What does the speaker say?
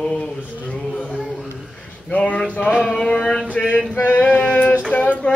Through North Orange Invest.